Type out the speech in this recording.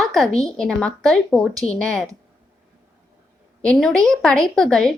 மகாகவி என மக்கள் போற்றினர். என்னுடைய படைப்புகள்.